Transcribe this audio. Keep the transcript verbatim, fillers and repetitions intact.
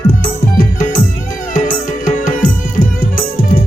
(no speech)